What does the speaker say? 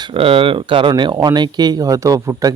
কারণে অনেকেই হয়তো ভুট্টা।